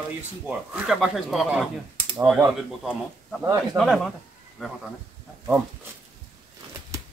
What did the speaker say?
Ia-se embora. Não quer baixar esse pau aqui, não. Não, bora. Ele botou a mão. Não, não levanta. Levantar, né? Vamos.